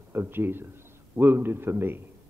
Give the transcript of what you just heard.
of Jesus, wounded for me.